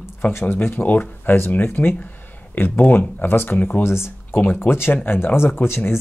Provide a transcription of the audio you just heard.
Functional splenectomy or high splenectomy. ال bone avascular necrosis common question, and another question is.